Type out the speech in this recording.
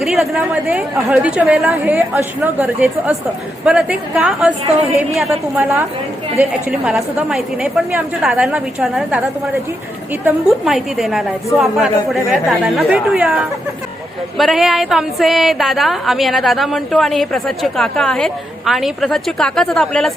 आगरी लग्नामध्ये हळदीच्या वेळेला हे असणं गरजेचं असतं. बरं, ते का असतं हे मी आता तुम्हाला, म्हणजे ॲक्च्युली मला सुद्धा माहिती नाही, पण मी आमच्या दादांना विचारणार आहे. दादा तुम्हाला त्याची इतंभूत माहिती देणार आहेत. सो आपण आता थोड्या वेळात दादांना भेटूया. बरं, हे आहेत आमचे दादा. आम्ही यांना दादा म्हणतो आणि हे प्रसादचे काका आहेत आणि प्रसादचे काकाच आता आपल्याला.